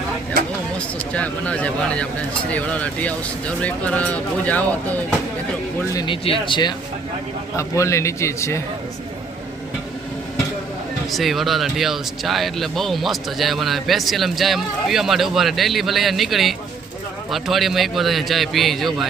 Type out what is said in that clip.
ત્યાં બહુ મસ્ત ચા બનાવે છે ભાણેજ આપણે શ્રી વડાલા ટી હાઉસ. જરૂર એકવાર ભુજ આવો તો મિત્રો, પુલની નીચે જ છે, આ પુલની નીચે જ છે શ્રી વડાલા ટી હાઉસ. ચા એટલે બહુ મસ્ત ચાય બનાવે. સ્પેશિયલ આમ ચાય પીવા માટે ઊભા રહે ડેલી, ભલે અહીંયા નીકળી, અઠવાડિયામાં એક વાર અહીંયા ચાય પીએ જો ભાઈ.